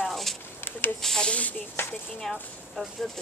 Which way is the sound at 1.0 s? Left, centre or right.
Centre.